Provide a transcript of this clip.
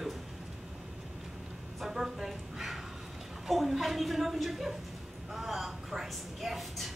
It's our birthday. Oh, and you haven't even opened your gift. Oh, Christ, the gift.